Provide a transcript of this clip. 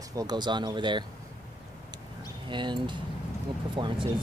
Festival goes on over there, and little performances.